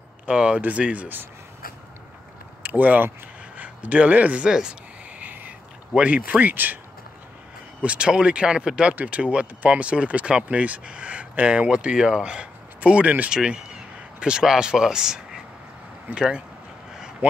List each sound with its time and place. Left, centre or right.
0.3 s speech: right
2.6 s speech: right; by 4.7 s centre
5.2 s a sound: right
6.0 s speech: right
7.8 s speech: right